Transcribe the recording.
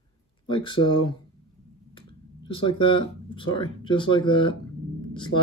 Like so. Just like that. Sorry, just like that. Slide.